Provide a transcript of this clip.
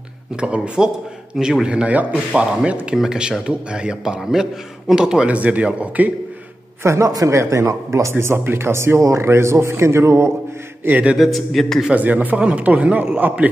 نطلعوا للفوق، نجيو لهنايا ال paramètres كما كتشاهدوا، ها هي paramètres، ونضغطوا على الزر ديال OK. فهنا فين غيعطينا بلاصة les applications، ال réseau، فين كنديروا اعدادات ديال التلفاز ديالنا. فغنهبطوا لهنا.